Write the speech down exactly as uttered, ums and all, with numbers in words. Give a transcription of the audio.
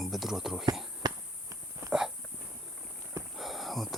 Бедро трохи. От.